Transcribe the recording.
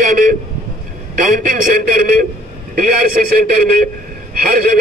में, counting centre में, DRC centre में, हर जगह।